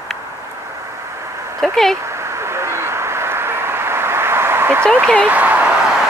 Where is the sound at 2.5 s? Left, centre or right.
Right.